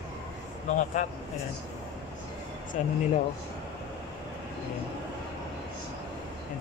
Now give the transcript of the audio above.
Mga cup. Ayan. Sa ano nila oh. Ayan. Ayan.